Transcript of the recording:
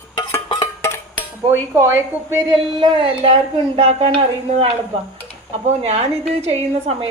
അപ്പോൾ ഈ കോയക്കുപ്പേരി എല്ലാം എല്ലാവർക്കും ഉണ്ടാക്കാൻ അറിയുന്നതാണിപ്പം. അപ്പോൾ ഞാനിത് ചെയ്യുന്ന സമയത്ത്.